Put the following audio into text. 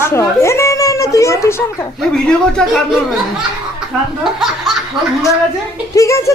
সব। এ নে, নে, নে, তুই টিউশন খা। এই ভিডিও করছে, কান ধরবে না। কান ধর, তোর ভুলে গেছে। ঠিক আছে।